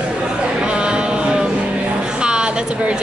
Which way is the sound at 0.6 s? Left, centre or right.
Centre.